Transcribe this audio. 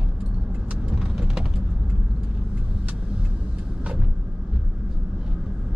(no speech)